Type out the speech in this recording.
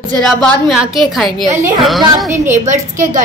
जरा बाद में आके खाएंगे। पहले हम ना अपने नेबर्स के घर।